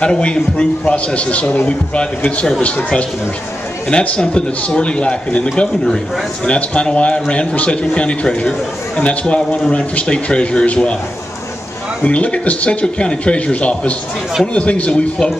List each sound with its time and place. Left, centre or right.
0.0 s a man's voice: centre
12.0 s a man's voice: left